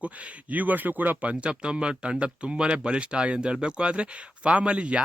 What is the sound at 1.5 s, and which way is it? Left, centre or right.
Speech, right.